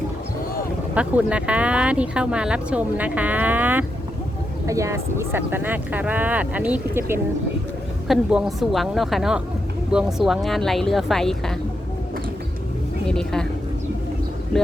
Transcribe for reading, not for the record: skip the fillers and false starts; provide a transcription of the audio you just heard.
ขอบพระคุณนะคะที่เข้ามารับชมนะคะ พญาศรีสัตนาคราช อันนี้คือจะเป็น เพิ่นบวงสรวงเนาะค่ะเนาะบวงสรวงงานไหลเรือไฟค่ะ นี่ดีค่ะ